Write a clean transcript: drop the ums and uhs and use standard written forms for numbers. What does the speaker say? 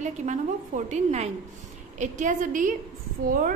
কিমান হ'ব? 49। এতিয়া যদি 4।